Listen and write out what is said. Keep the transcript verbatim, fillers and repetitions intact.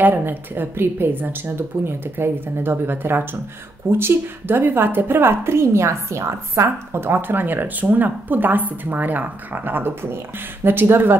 Eronet prepaid, znači nadopunjujete kredit, a ne dobivate račun kući, dobivate prva tri mjeseca od otvaranja računa po deset maraka nadopunio. Znači dobivate